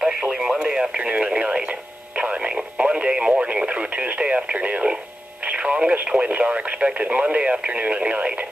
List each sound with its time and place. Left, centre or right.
0.3 s radio: centre
6.0 s speech: right